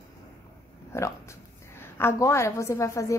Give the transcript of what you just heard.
Pronto. Agora, você vai fazer